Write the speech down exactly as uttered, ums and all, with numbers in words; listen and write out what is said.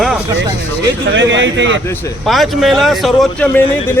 पाच मेला सर्वोच्च मेने दिले.